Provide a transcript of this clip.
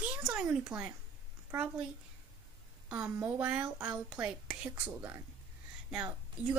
Games I'm going to be playing, probably on mobile, I will play Pixel Gun. Now, you